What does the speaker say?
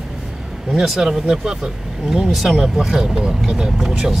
У меня заработная плата, ну, не самая плохая была, когда я получал.